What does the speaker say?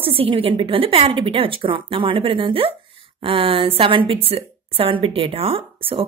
Significant bit வந்து parity பிட்டாக வச்சுக்கிறோம். நம்ம அனுப்புறது வந்து 7 bits, 7 bit data. So.